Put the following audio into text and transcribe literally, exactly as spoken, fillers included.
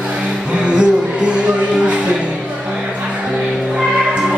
A little bitty thing.